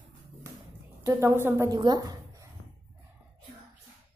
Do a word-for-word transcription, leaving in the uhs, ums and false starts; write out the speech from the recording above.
Itu tong sampah juga.